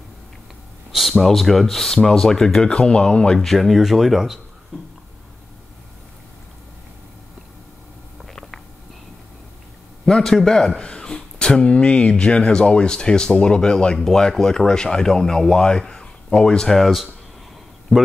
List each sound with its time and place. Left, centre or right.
0.9 s speech: centre
3.3 s speech: centre
8.3 s a sound: centre
10.0 s speech: centre
16.8 s speech: centre